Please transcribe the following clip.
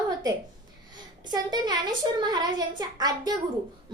होते. संत ज्ञानेश्वर महाराज यांचे आद्य गुरु.